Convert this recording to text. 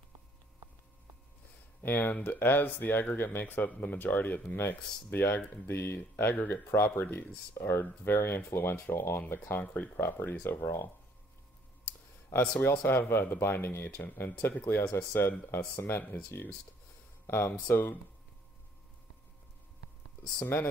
And as the aggregate makes up the majority of the mix, the aggregate properties are very influential on the concrete properties overall. So we also have the binding agent, and typically, as I said, cement is used. So cement